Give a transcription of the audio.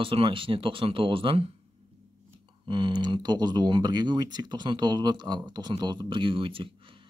Ауыстырманың ішіне 99-дан 9-ды 11-ге көбейтсек, 99 болады, ал 99-ды 1-ге көбейтсек.